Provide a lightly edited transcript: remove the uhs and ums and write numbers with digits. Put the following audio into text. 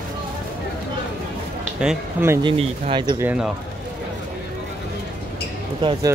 哎，他们已经离开这边了，不在这。